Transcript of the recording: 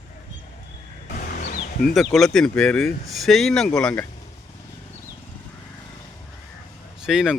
இந்த குளத்தின் பேர் செயினங்குளங்க.